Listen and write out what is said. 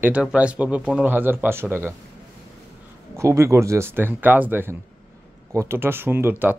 এটার প্রাইস পড়বে 15,500 টাকা। খুবই গর্জিয়াস, দেখেন কাজ দেখেন কতটা সুন্দর।